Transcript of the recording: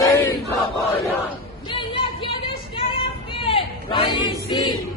تا پایان. ملت یادش نرفته. رئیسی.